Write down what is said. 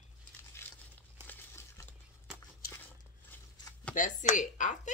That's it. I think.